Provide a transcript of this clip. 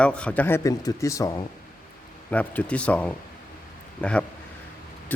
เขาจะให้เป็นจุดที่2นะครับจุดที่2นะครับ